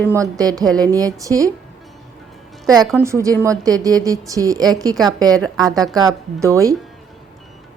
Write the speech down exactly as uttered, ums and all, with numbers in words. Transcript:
মধ্যে ঢেলে নিয়েছি। তো এখন সুজির মধ্যে দিয়ে দিচ্ছি একই কাপের আধা কাপ দই।